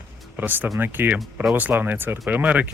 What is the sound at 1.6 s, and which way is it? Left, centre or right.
Speech, right.